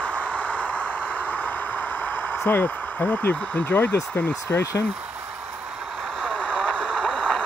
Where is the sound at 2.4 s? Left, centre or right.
Left.